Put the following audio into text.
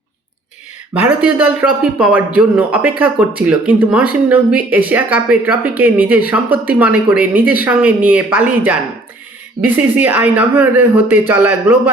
ভারতীয় দল ট্রফি পাওয়ার জন্য অপেক্ষা করছিল, কিন্তু মহসিন নকভি এশিয়া কাপের ট্রফিকে নিজের সম্পত্তি মনে করে নিজের সঙ্গে নিয়ে পালিয়ে যান। বিসিসিআই নভেম্বরে হতে চলা গ্লোবাল।